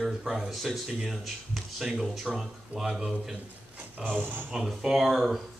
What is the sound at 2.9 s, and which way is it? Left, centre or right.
Speech, centre.